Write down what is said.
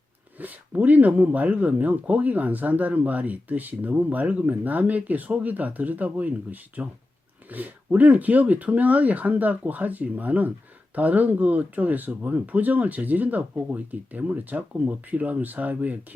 물이 너무 맑으면 고기가 안 산다는 말이 있듯이 너무 맑으면 남에게 속이 다 들여다 보이는 것이죠. 우리는 기업이 투명하게 한다고 하지만은 다른 그 쪽에서 보면 부정을 저지른다고 보고 있기 때문에 자꾸 뭐 필요하면 사회에.